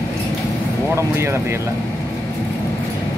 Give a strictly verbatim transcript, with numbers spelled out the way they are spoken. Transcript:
ஓட முடியாது அப்படி எல்லாம்.